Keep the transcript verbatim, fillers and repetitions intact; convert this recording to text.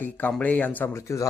कांबळे यांचा मृत्यू झाला.